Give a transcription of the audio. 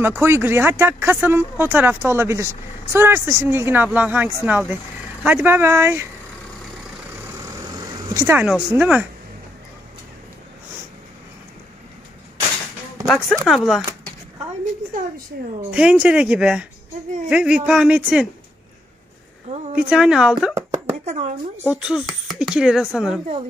Koyu gri. Hatta kasanın o tarafta olabilir. Sorarsın şimdi İlgin ablan hangisini aldı. Hadi bay bay. İki tane olsun değil mi? Baksana abla. Ay ne güzel bir şey o. Tencere gibi. Evet. Ve Vipahmet'in. Bir tane aldım. Ne kadarmış? 32 lira sanırım. Ben de alayım.